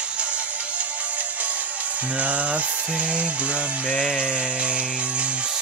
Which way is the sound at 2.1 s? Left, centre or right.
Right.